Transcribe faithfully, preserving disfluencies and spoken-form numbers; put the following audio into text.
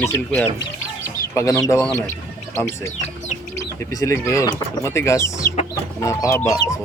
Pinisil ko yan. Pag ganun daw ang ano eh, hamse. Pipisilin ko yun. Pag matigas, na pahaba. So,